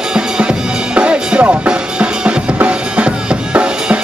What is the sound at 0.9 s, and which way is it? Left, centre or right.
Music, right.